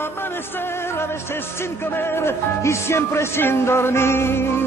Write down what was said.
Amanecer, a veces sin comer y siempre sin dormir.